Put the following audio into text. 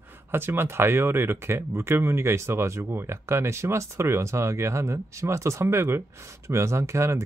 하지만 다이얼에 이렇게 물결 무늬가 있어가지고 약간의 시마스터를 연상하게 하는, 시마스터 300을 좀 연상케 하는.